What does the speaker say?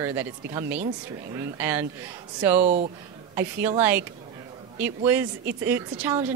That it's become mainstream. And so I feel like it's a challenge.